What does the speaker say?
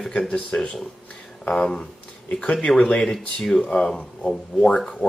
Decision. It could be related to a work.